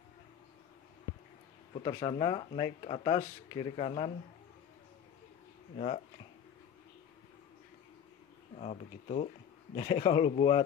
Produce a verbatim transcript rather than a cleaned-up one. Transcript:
Putar sana, naik ke atas, kiri kanan ya. Nah, begitu. Jadi kalau buat.